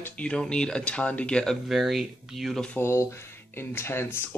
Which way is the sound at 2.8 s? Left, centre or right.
Left.